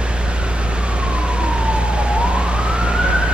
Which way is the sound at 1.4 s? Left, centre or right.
Right.